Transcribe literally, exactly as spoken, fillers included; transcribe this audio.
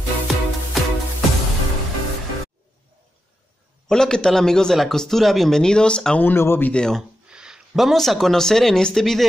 Hola, ¿qué tal amigos de la costura? Bienvenidos a un nuevo video. Vamos a conocer en este video